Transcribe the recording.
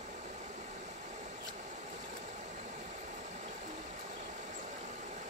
(no speech)